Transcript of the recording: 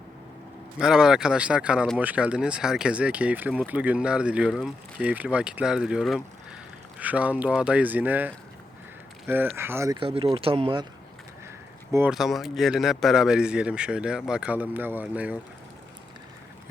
Merhaba arkadaşlar, kanalıma hoş geldiniz. Herkese keyifli, mutlu günler diliyorum. Keyifli vakitler diliyorum. Şu an doğadayız yine ve harika bir ortam var. Bu ortama gelin hep beraber izleyelim şöyle. Bakalım ne var ne yok.